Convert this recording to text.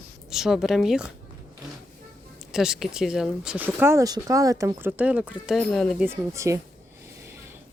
Що, беремо їх? Тяжкі ті взяли. Ще шукали, шукали, там крутили, крутили, але візьмемо ті.